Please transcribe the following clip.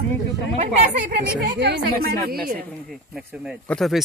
Pois meça aí pra mim ver, que eu não sei como é. Meça aí pra mim ver como é que você mede. Quantas vezes?